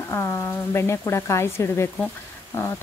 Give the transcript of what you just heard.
ಬೆಣ್ಣೆ ಕೂಡ ಕಾಯಿಸಿಡಬೇಕು.